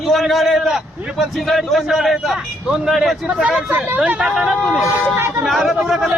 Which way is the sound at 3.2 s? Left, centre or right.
Centre.